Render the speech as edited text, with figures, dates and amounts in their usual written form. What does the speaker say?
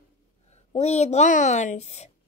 We dance.